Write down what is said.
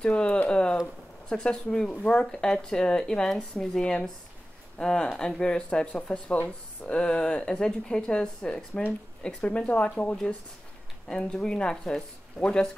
To successfully work at events, museums, and various types of festivals as educators, experimental archaeologists, and reenactors, or just